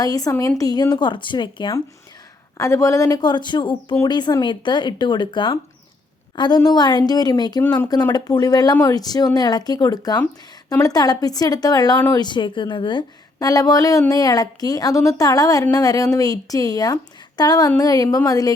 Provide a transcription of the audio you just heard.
ഈ സമയം തീയൊന്ന് കുറച്ച് വെക്കാം. അതുപോലെ തന്നെ കുറച്ച് ഉപ്പും കൂടി ഈ സമയത്ത് ഇട്ട് കൊടുക്കാം. അതൊന്ന് വഴണ്ടി വരുമ്പോഴേക്കും നമുക്ക് നമ്മുടെ പുളിവെള്ളം ഒഴിച്ച് ഒന്ന് ഇളക്കി കൊടുക്കാം. നമ്മൾ തിളപ്പിച്ചെടുത്ത വെള്ളമാണ് ഒഴിച്ചേക്കുന്നത്. നല്ലപോലെ ഒന്ന് ഇളക്കി അതൊന്ന് തള വരണ വരെ ഒന്ന് വെയിറ്റ് ചെയ്യുക. തള വന്നു കഴിയുമ്പം അതിലേക്ക്